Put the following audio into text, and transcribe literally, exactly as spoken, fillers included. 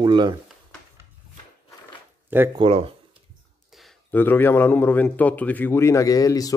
Eccolo, dove troviamo la numero ventotto di figurina che è Ellison.